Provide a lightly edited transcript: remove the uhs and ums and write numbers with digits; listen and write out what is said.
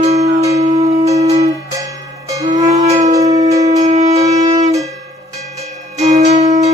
(no speech)